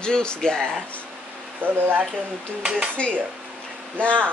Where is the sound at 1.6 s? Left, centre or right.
Right.